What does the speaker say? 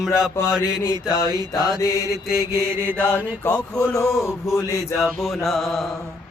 আমরা পারিনি তাই তাদের ত্যাগের দান কখনো ভুলে যাব না।